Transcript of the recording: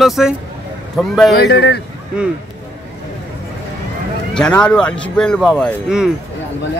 వస్తాయి? 95. జనాలు అలసిపోయిండ్రు బాబాయ్.